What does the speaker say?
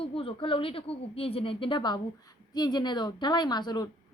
ခုဆိုခလုတ်လေးတစ်ခုခုပြင်ချင်တယ်ပြင်တတ်ပါဘူး။ပြင်ချင်တယ်ဆိုဓာတ်လိုက်မှာဆိုလို့။